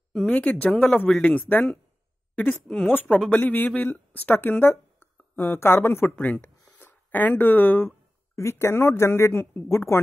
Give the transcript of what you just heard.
Make a jungle of buildings, then it is most probably we will stuck in the carbon footprint, and we cannot generate good quantity.